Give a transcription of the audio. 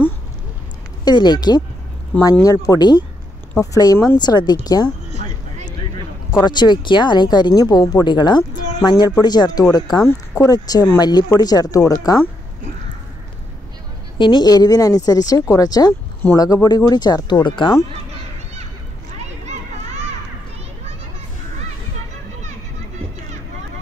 ഇതിലേക്ക് മഞ്ഞൾപ്പൊടി, അപ്പോൾ ഫ്ലെയിം ഒന്ന് ശ്രദ്ധിക്കുക, കുറച്ച് വയ്ക്കുക, അല്ലെങ്കിൽ കരിഞ്ഞു പോകും പൊടികൾ. മഞ്ഞൾപ്പൊടി ചേർത്ത് കൊടുക്കാം. കുറച്ച് മല്ലിപ്പൊടി ചേർത്ത് കൊടുക്കാം. ഇനി എരിവിനനുസരിച്ച് കുറച്ച് മുളക് പൊടി കൂടി ചേർത്ത് കൊടുക്കാം.